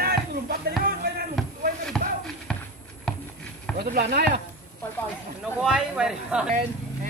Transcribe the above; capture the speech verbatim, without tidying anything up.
Wala na ya. No, why? Why?